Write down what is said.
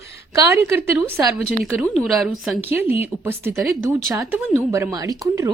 ಕಾರ್ಯಕರ್ತರು, ಸಾರ್ವಜನಿಕರು ನೂರಾರು ಸಂಖ್ಯೆಯಲ್ಲಿ ಉಪಸ್ಥಿತರಿದ್ದು ಜಾಥಾವನ್ನು ಬರಮಾಡಿಕೊಂಡರು.